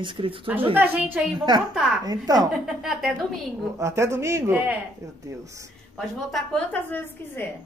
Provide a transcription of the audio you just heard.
Escrito tudo isso. Ajuda a gente aí, vamos votar. Então. Até domingo. Até domingo? É. Meu Deus. Pode votar quantas vezes quiser.